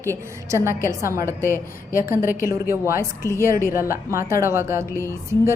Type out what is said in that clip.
ಚೆನ್ನಾಗಿ ಕೆಲಸ ಮಾಡುತ್ತೆ. ಯಾಕಂದರೆ ಕೆಲವ್ರಿಗೆ ವಾಯ್ಸ್ ಕ್ಲಿಯರ್ಡ್ ಇರಲ್ಲ ಮಾತಾಡೋವಾಗಲಿ, ಸಿಂಗರ್.